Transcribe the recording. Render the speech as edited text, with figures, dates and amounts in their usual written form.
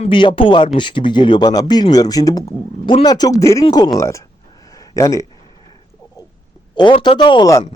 Bir yapı varmış gibi geliyor bana. Bilmiyorum. Şimdi bunlar çok derin konular. Yani ortada olan.